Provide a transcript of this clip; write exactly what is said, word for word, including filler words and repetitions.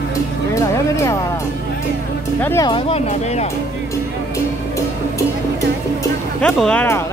卖啦，遐要了啊啦，遐了啊，我嘛卖啦，遐无啊啦。